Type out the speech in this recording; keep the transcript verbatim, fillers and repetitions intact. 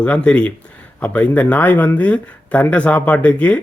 தான் தெரியும். அப்போ இந்த நாய் வந்து தண்டை சாப்பாட்டுக்கு.